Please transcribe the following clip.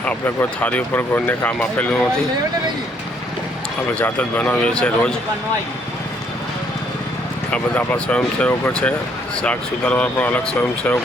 આપણે કોઈ થાળી ઉપર કોઈને કામ આપેલું નથી, આપણે જાતે જ બનાવીએ છીએ રોજ. આ બધા આપણા સ્વયંસેવકો છે. શાક સુધારવા પણ અલગ સ્વયંસેવકો.